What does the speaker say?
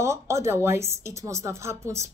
Or otherwise, it must have happened.